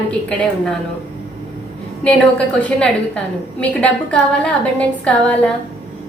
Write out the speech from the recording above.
ఇక్కడే ఉన్నాను. నేను ఒక క్వశ్చన్ అడుగుతాను, మీకు డబ్బు కావాలా, అబండెన్స్ కావాలా?